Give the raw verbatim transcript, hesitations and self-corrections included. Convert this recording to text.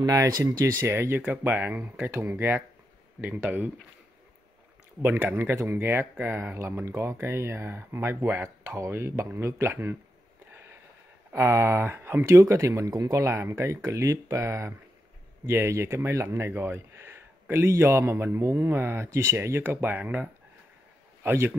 Hôm nay xin chia sẻ với các bạn cái thùng rác điện tử. Bên cạnh cái thùng rác à, là mình có cái à, máy quạt thổi bằng nước lạnh. À, hôm trước thì mình cũng có làm cái clip à, về về cái máy lạnh này rồi. Cái lý do mà mình muốn à, chia sẻ với các bạn đó, ở Việt